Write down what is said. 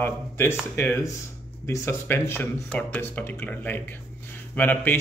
This is the suspension for this particular leg. When a